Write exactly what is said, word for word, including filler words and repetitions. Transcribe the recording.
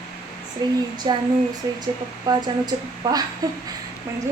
श्री, जानू, श्रीचे पप्पा, जानूचे पप्पा म्हणजे.